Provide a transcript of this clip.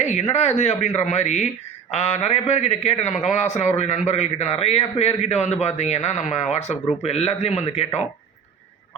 என்னடா இது அப்படின்ற மாதிரி நிறைய பேர்கிட்ட கேட்டேன். நம்ம கமல்ஹாசன் அவர்களின் நண்பர்கள்கிட்ட நிறைய பேர்கிட்ட வந்து பார்த்தீங்கன்னா நம்ம வாட்ஸ்அப் குரூப் எல்லாத்துலேயும் வந்து கேட்டோம்.